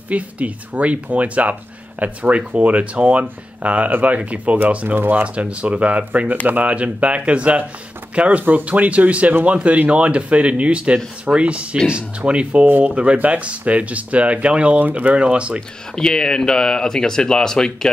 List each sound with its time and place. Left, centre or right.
0.1 s speech: right
4.8 s speech: right
5.1 s speech: right
6.7 s speech: right
14.8 s speech: right
15.1 s speech: right
15.9 s speech: centre